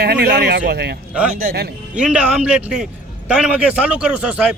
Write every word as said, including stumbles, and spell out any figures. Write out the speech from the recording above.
હેની લારી હાંકો છે અહીંયા? હા? ઈંડા આમલેટની ત્રણ વાગે ચાલુ કરું છું સાહેબ.